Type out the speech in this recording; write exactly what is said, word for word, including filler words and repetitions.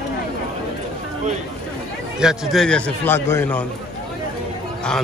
Yeah, today there's a flag going on. And